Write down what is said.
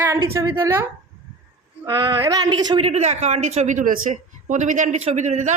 আন্টির ছবি তোলো। এবার আন্টিকে ছবিটা একটু দেখাও। আন্টি ছবি তুলেছে, মধুমিতা আন্টি ছবি তুলেছে। দাও।